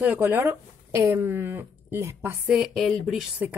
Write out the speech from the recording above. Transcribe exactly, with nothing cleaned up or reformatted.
De color, eh, les pasé el brillo.